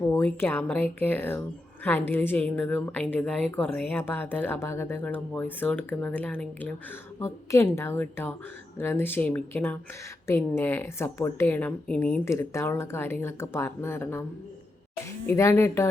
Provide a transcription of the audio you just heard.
പോയി ക്യാമറയൊക്കെ ഹാൻഡിൽ ചെയ്യുന്നതും അതിന്റേതായ കുറേ അപാകതകളും വോയിസ് കൊടുക്കുന്നതിലാണെങ്കിലും ഒക്കെ ഉണ്ടാവും കേട്ടോ. നിങ്ങളൊന്ന് ക്ഷമിക്കണം, പിന്നെ സപ്പോർട്ട് ചെയ്യണം, ഇനിയും തിരുത്താനുള്ള കാര്യങ്ങളൊക്കെ പറഞ്ഞു തരണം. ഇതാണ് കേട്ടോ.